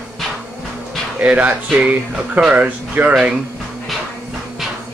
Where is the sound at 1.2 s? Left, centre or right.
Right.